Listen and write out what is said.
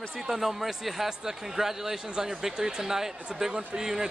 Mercito No Mercy Gesta, congratulations on your victory tonight. It's a big one for you and your